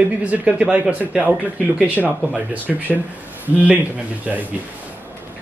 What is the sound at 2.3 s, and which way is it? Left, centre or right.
Speech, right.